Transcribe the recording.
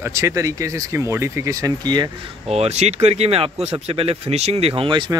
अच्छे तरीके से इसकी मॉडिफिकेशन की है। और सीट करके मैं आपको सबसे पहले फिनिशिंग दिखाऊंगा। इसमें।